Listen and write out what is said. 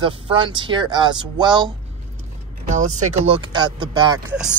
The front here as well. Now let's take a look at the back.